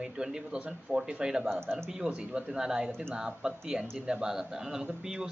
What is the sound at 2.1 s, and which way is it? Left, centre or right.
Speech, right.